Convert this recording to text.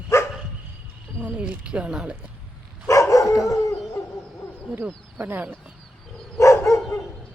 അങ്ങനെ ഇരിക്കുകയാണ് ആള് കേട്ടോ. ഒരു ഉപ്പനാണ്.